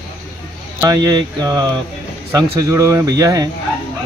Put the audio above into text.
हाँ, ये संघ से जुड़े हुए भैया हैं।